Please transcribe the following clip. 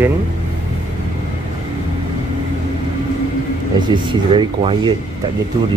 As you see, it's very quiet. Tak ada turis.